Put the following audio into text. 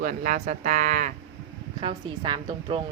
วนลาวสตาร์เข้า 43 ตรงๆ